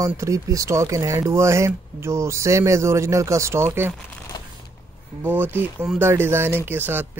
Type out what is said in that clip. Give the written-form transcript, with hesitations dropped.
3 piece stock in hand हुआ है, जो same as original का स्टॉक है, बहुत ही उम्दा डिज़ाइनिंग के साथ।